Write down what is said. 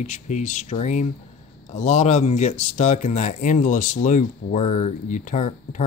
PHPStream. A lot of them get stuck in that endless loop where you turn